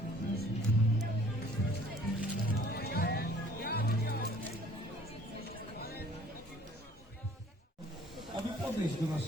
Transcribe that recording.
Aby podejść do naszego.